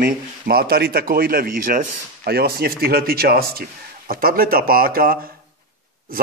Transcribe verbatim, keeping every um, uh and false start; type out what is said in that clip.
Má tady takovejhle výřez a je vlastně v tyhle ty části. A tahle ta páka